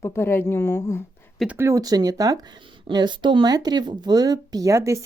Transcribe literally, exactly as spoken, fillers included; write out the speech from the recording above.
Попередньому підключенні, так? сто метрів в п'ятдесят.